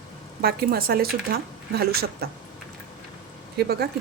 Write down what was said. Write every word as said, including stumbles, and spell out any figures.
बाकी मसालेसुद्धा घालू शकता. हे बघा.